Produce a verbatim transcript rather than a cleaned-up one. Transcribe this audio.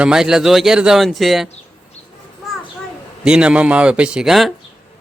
માછલા જોવા ક્યારે જવાનું છે? દીના મામા આવે પછી કા?